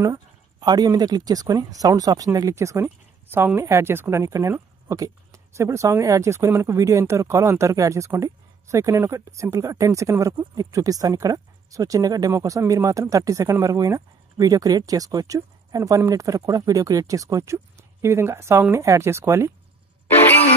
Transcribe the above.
Audio మీద click చేసుకొని sounds option మీద క్లిక్ చేసుకొని సాంగ్ని యాడ్ చేసుకుంటాను ఇక్కడ నేను. ఓకే, సో ఇప్పుడు సాంగ్ని యాడ్ చేసుకొని మనకు వీడియో ఎంతవరకు కావాలో అంతవరకు యాడ్ చేసుకోండి. సో ఇక్కడ నేను ఒక సింపుల్గా 10 సెకండ్ వరకు మీకు చూపిస్తాను ఇక్కడ. సో చిన్నగా డెమో కోసం మీరు మాత్రం 30 సెకండ్ వరకు అయినా వీడియో క్రియేట్ చేసుకోవచ్చు. అండ్ 1 మినిట్ వరకు కూడా వీడియో క్రియేట్ చేసుకోవచ్చు. ఈ విధంగా సాంగ్ని యాడ్ చేసుకోవాలి.